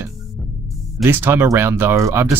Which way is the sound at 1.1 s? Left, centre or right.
Right.